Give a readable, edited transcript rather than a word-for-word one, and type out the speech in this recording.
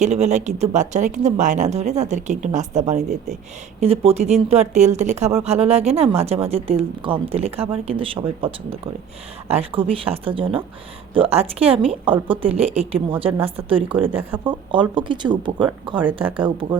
বিকেলবেলায় কিন্তু বাচ্চারা কিন্তু বায়না ধরে তাদেরকে একটু নাস্তা বানিয়ে দিতে। কিন্তু প্রতিদিন তো আর তেল তেলে খাবার ভালো লাগে না, মাঝে মাঝে তেল কম তেলে খাবার কিন্তু সবাই পছন্দ করে আর খুবই স্বাস্থ্যজনক। তো আজকে আমি অল্প তেলে একটি মজার নাস্তা তৈরি করে দেখাবো। অল্প কিছু উপকরণ, ঘরে থাকা উপকরণ।